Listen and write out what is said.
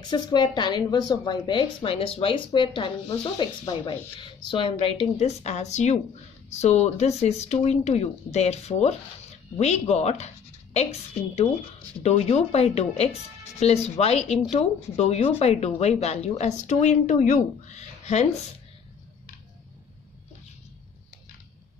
X square tan inverse of y by x minus y square tan inverse of x by y. So I am writing this as u. So this is 2 into u. Therefore, we got x into dou u by dou x plus y into dou u by dou y value as 2 into u. Hence,